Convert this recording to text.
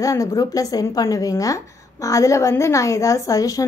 அந்த குரூப்பில் சென்ட் பண்ணுவீங்க. அதில் வந்து நான் ஏதாவது சஜஷன்.